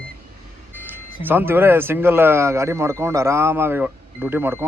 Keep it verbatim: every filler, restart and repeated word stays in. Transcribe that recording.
ಸ್ವಂತ ಇವರೇ ಸಿಂಗಲ್ ಗಾಡಿ ಮಾಡ್ಕೊಂಡು ಆರಾಮಾಗಿ ಡ್ಯೂಟಿ ಮಾಡ್ಕೊಂಡು.